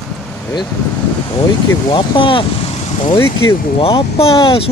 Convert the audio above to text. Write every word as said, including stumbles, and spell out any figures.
A ver. ¡Ay, qué guapa! ¡Ay, qué guapa!